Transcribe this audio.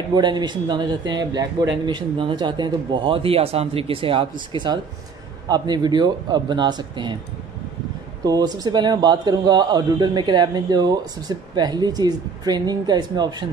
Board animation बनाना चाहते हैं, black board animation बनाना चाहते हैं, तो बहुत ही आसान तरीके से आप इसके साथ अपनी वीडियो बना सकते हैं। तो सबसे पहले मैं बात करूंगा doodle maker app में जो सबसे पहली चीज़ ट्रेनिंग का इसमें ऑप्शन।